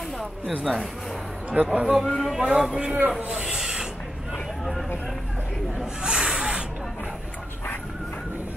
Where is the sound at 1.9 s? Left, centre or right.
Centre.